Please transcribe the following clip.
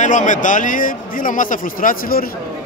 Ai luat medalie, vii la masa frustraților.